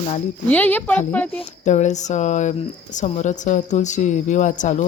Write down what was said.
आली होती ये ये पळत खाली. पळत ये. त्यावेळेस समोरच तुळशी विवाह चालू.